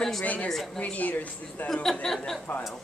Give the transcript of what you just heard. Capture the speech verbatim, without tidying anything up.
Many radiator, radiators is that over there in that pile?